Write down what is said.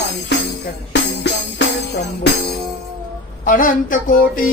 Shankar Shiv Shankar Shambho. अनंत कोटी.